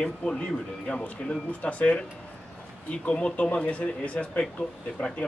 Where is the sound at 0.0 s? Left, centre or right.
Centre.